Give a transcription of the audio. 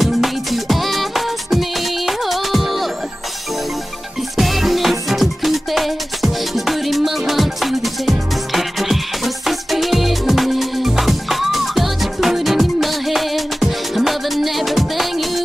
No need to ask me, oh. This madness to confess is putting my heart to the test. What's this feeling? Thought you're putting in my head. I'm loving everything you.